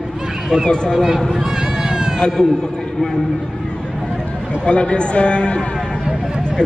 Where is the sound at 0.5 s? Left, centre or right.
Left.